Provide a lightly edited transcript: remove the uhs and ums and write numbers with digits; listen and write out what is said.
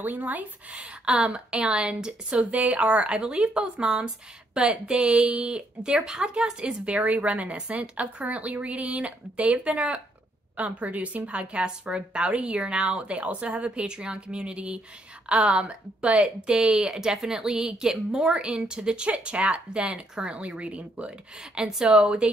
Life. And so they are, I believe, both moms, but their podcast is very reminiscent of Currently Reading. They've been producing podcasts for about a year now. They also have a Patreon community, but they definitely get more into the chit chat than Currently Reading would. And so they